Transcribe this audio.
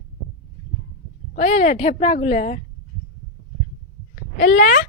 কই এলে ঢেপরা গুলে এলে।